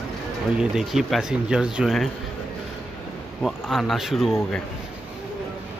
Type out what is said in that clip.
और ये देखिए पैसेंजर्स जो हैं वो आना शुरू हो गए।